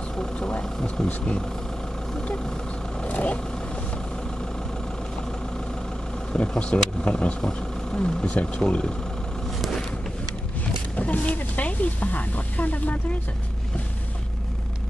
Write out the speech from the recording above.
Walked away. Must be scared. He didn't. It's going across the road in front of us, watch. You see how tall it is. Can't leave its babies behind. What kind of mother is it?